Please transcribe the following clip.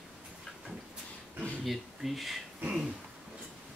70.